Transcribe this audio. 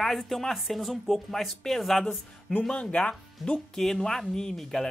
E tem umas cenas um pouco mais pesadas no mangá do que no anime, galera.